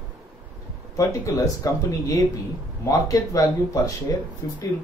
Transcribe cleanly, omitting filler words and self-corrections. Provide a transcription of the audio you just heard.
Particulars: company AB, market value per share 50.